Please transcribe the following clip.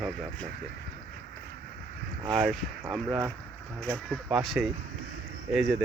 হবে আপনাকে। আর আমরা ঢাকার খুব পাশেই, এই যে।